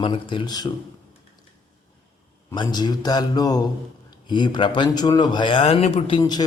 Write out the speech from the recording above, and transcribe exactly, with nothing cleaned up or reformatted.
మనకు తెలుసు. మన జీవితాల్లో ఈ ప్రపంచంలో భయాన్ని పుట్టించే.